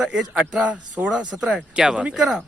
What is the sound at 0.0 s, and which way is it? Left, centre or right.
Speech, centre.